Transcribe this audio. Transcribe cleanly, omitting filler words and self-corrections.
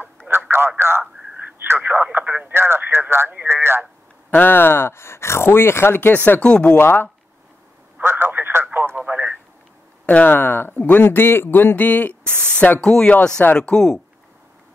لەم کاتە 34 قەبرم دیارە خێزانی لەویان. خوی خەلکێ سەکوو بووە؟ خۆی خەڵکی سەرکۆ بووە، بەڵێ. گوندی سەکوو یا سەرکوو؟